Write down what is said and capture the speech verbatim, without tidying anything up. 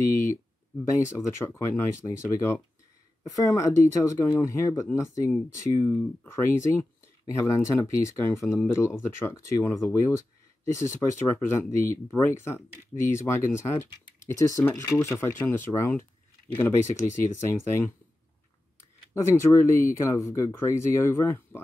The base of the truck quite nicely. So we got a fair amount of details going on here, but nothing too crazy. We have an antenna piece going from the middle of the truck to one of the wheels. This is supposed to represent the brake that these wagons had. It is symmetrical, so if I turn this around, you're gonna basically see the same thing. Nothing to really kind of go crazy over, but